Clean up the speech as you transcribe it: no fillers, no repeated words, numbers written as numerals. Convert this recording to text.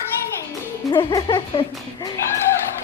เล่นอย่างนี้